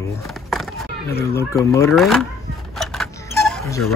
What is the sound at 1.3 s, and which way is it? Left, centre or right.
Speech, centre.